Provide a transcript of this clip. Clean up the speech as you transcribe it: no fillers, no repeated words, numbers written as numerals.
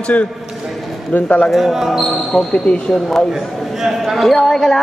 Doon talaga yung competition wise. Kuya, okay ka lang?